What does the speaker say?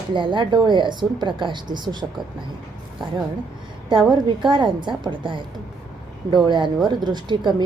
आपल्याला डोळे असून प्रकाश दिसू शकत नाही, कारण त्यावर विकारांचा पडदा येतो. डोळ्यांवर दृष्टी कमी.